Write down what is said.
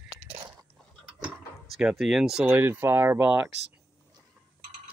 It's got the insulated firebox.